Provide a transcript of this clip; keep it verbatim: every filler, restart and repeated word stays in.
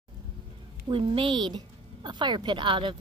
We made a fire pit out of